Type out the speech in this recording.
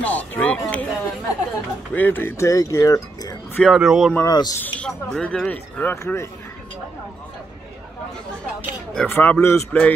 Drink. We take here in Fjäderholmarnas Bryggeri, Rökeri. A fabulous place.